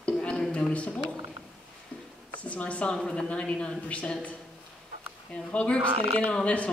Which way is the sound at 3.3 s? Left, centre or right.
Left.